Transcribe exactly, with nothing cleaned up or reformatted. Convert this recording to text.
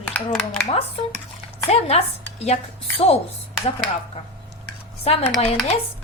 Робимо масу. Це в нас як соус, заправка. Саме майонез.